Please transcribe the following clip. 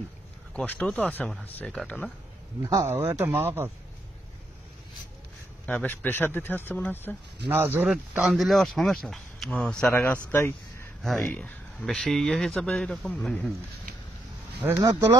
কষ্টও তো আছে মনে হচ্ছে এই কাটা, না? না, ও একটা মাপ আছে। না, বেশ প্রেসার দিতে হচ্ছে মনে হচ্ছে। না, জোরে টান দিলে আবার সমস্যা। ও, চারা গাছ তাই। হ্যাঁ। এই বেশি ইয়ে হয়ে যাবে এরকম নাকি? হয়েছে না তোলা।